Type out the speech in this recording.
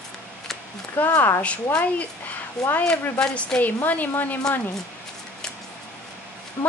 Gosh, why everybody say money, money, money?